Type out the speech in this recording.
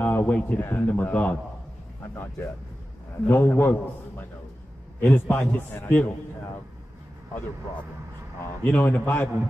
Our way to the kingdom of God. I'm not dead. No works. Through my nose. It is by his Spirit. And I don't have other problems. You know, in the Bible,